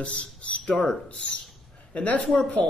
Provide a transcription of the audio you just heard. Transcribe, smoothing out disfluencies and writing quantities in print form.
Starts. And that's where Paul